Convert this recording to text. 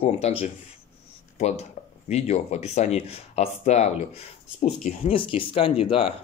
Вам также под видео в описании оставлю. Спуски низкие, сканди, да.